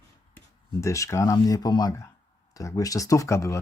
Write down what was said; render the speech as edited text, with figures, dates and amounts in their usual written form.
Dyszka nam nie pomaga. To jakby jeszcze stówka była.